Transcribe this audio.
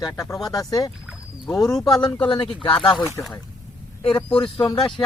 একটা প্রবাদ আছে, গরু পালন করলে নাকি গাদা হইতে হয়। এর পরিশ্রমটা সে।